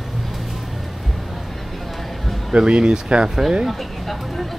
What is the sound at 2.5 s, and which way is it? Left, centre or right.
Speech, right.